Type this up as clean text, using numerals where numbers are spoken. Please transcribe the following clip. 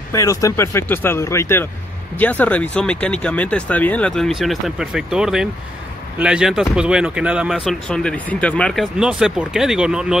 Pero está en perfecto estado y reitero, ya se revisó mecánicamente, está bien, la transmisión está en perfecto orden. Las llantas, pues bueno, que nada más son de distintas marcas. No sé por qué, digo, no